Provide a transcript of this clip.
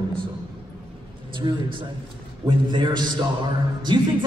So It's really exciting. When their star, do you think